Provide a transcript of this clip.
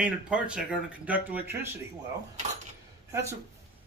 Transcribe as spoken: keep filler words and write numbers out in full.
Painted parts that are going to conduct electricity. Well, that's a